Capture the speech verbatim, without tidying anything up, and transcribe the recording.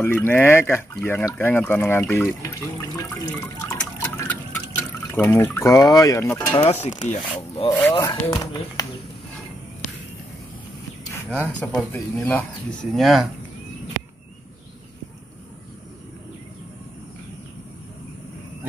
Line kah banget kae ngetono nganti muga-muga ya netes iki ya Allah. Ya, seperti inilah isinya.